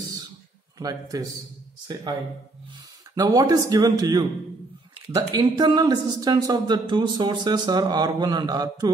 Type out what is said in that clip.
Like this, say I. Now what is given to you? The internal resistance of the two sources are R1 and R2.